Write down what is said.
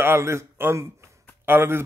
All of this.